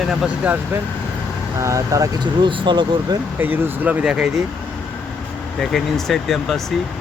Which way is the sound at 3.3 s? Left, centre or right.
Right.